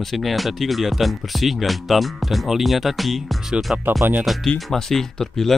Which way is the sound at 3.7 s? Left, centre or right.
Centre.